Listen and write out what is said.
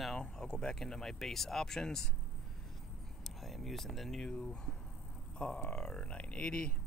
Now I'll go back into my base options. I am using the new R980.